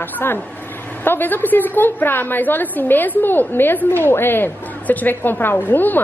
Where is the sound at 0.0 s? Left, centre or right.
Left.